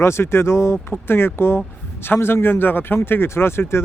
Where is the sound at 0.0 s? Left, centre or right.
Left.